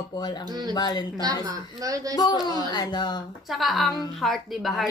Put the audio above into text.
Couple ang Valentine's. Tama. Valentine's Buong for all. ano. Tsaka ang heart, di ba? Heart.